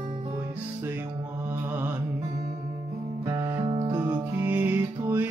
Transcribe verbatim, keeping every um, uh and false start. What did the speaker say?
Môi say hoan từ khi tôi.